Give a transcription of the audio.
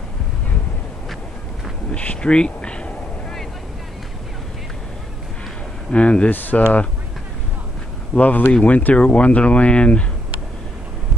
The street. And this lovely winter wonderland.